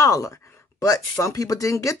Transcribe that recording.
But some people didn't get